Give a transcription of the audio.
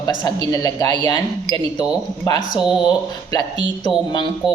Basagin na lagayan, ganito, baso, platito, mangkok.